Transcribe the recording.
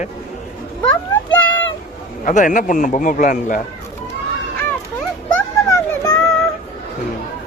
பொம்மை பிளான். அதான் என்ன பண்ணணும் பொம்மை பிளான்ல? பொம்மை வாங்கணும்.